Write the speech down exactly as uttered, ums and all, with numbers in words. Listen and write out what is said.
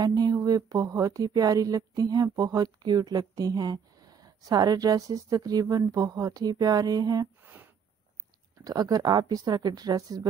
पहने हुए बहुत ही प्यारी लगती हैं, बहुत क्यूट लगती हैं। सारे ड्रेसेस तकरीबन बहुत ही प्यारे हैं। तो अगर आप इस तरह के ड्रेसेस।